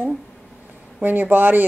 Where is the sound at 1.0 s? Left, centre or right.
Right.